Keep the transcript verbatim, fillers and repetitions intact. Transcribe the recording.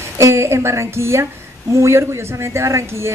Eh, en Barranquilla, muy orgullosamente barranquillera.